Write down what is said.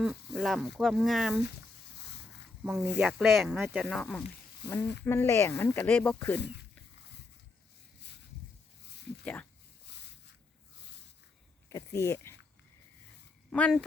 ล้ำความงาม หม่องนี้อยากแล้งเนาะจ้ะเนาะหม่องมันแล้งมันก็เลยบ่ขึ้น จ้ะ กะสิ มัน